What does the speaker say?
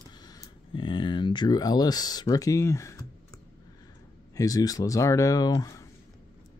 And Drew Ellis, rookie. Jesus Luzardo.